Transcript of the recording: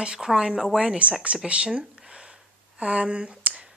Knife Crime Awareness Exhibition.